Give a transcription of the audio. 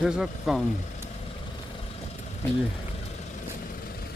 채석강 이게.